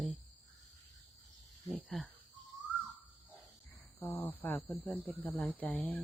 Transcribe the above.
นี่ค่ะ ก็ฝากเพื่อนๆเป็นกำลังใจให้